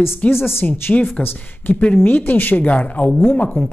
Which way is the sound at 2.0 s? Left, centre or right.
Left.